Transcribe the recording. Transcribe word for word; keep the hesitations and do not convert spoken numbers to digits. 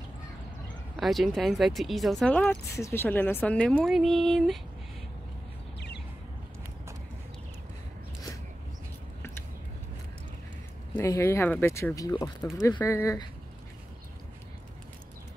Argentines like to eat out a lot, especially on a Sunday morning. Now here you have a better view of the river.